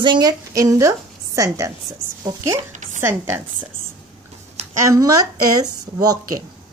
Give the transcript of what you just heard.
Using it in the sentences. Okay, sentences. Ahmad is walking.